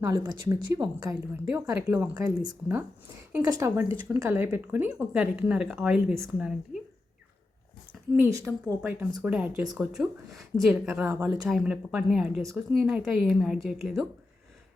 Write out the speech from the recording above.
4 పచ్చిమిర్చి, వంకాయలు అండి. ఒక అరకిలో వంకాయలు తీసుకున్నా. ఇంకా స్టవ్ అంటించుకొని కళాయి పెట్టుకుని ఒక గరిటెన్నర ఆయిల్ వేసుకున్నానండి. మీ ఇష్టం పోపు ఐటమ్స్ కూడా యాడ్ చేసుకోవచ్చు. జీలకర్ర, ఆవాలు, చాయ్ మినపప్పు అన్నీ యాడ్ చేసుకోవచ్చు. నేనైతే ఏం యాడ్ చేయట్లేదు.